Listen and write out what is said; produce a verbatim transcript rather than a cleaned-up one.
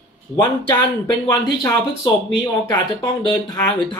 วันจันทร์เป็นวันที่ชาวพฤษภมีโอกาสจะต้องเดินทางหรือท